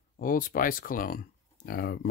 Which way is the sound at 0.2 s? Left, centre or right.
Left.